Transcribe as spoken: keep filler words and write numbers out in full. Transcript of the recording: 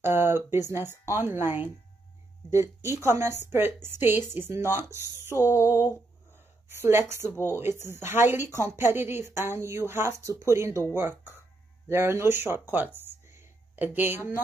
a business online. The e-commerce space is not so flexible. It's highly competitive and you have to put in the work. There are no shortcuts. Again, I'm not.